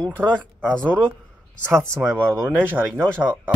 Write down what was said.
Ultra 1100 сумай, бародаро. Неш оригиналш.